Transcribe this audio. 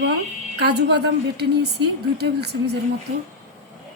এবং কাজু বাদাম বেটে নিয়েছি 2 টেবিল চামচের মতো।